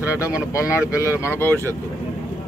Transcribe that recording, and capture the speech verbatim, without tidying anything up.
అంటే మన పల్నాడు పిల్లలు, మన భవిష్యత్తు.